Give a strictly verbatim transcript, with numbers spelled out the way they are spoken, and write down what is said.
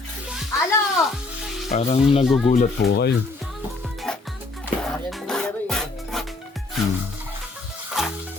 Alo! Parang nagugulat po kayo. Ayan. Hmm.